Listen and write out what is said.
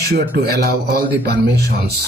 Sure to allow all the permissions.